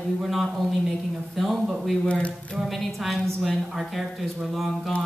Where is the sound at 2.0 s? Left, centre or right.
Left.